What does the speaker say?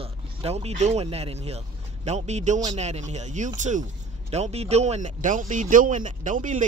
Don't be doing that in here. Don't be doing that in here. You too. Don't be doing that. Don't be doing that. Don't be licking.